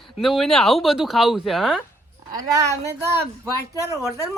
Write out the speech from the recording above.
ને એને આવું બધું ખાવું છે, હા. અરે, અમે તો ફાઈવ સ્ટાર હોટલમાં.